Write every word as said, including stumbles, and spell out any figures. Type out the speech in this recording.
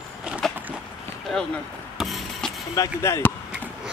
Hell no. Come back to daddy.